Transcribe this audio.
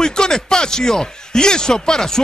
Y con espacio. Y eso para su